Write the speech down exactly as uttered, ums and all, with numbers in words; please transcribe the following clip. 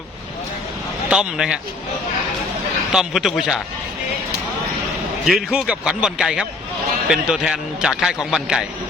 ต้อมนะฮะ ต้อมพุทธบูชา ยืนคู่กับขวัญบอลไก่ครับ เป็นตัวแทนจากค่ายของบอลไก่